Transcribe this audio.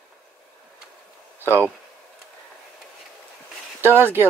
So, it does get